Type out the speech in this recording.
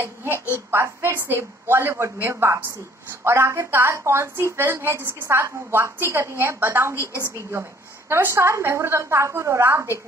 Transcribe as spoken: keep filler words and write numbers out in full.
रही हैं एक बार फिर से बॉलीवुड में वापसी। और आखिरकार कौन सी फिल्म है जिसके साथ वो वापसी कर रही हैं, बताऊंगी इस वीडियो में। नमस्कार, मैं हूं रिदम ठाकुर और आप देख